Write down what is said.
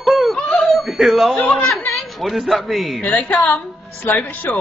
The alarm! It's all happening. What does that mean? Here they come. Slow but sure.